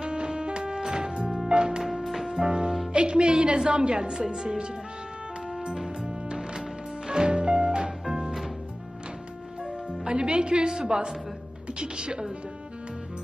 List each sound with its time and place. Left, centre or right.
0.0 s music: right
1.8 s music: centre
2.4 s music: right
2.9 s a woman's voice: right
7.1 s music: right
10.0 s a woman's voice: right